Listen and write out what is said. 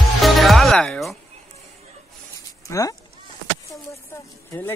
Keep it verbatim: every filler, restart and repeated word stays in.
का लायो? हाँ? समोसा। खेले।